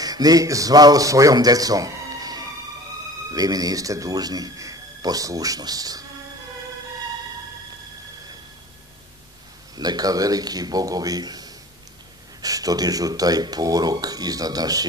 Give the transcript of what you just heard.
Ni zvao svojom decom. Vi mi niste dužni poslušnost. Neka veliki bogovi što dižu taj porok iznad naših